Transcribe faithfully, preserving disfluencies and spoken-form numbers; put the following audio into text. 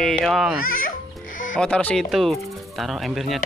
Keong. Oh, taruh situ. Taruh embernya.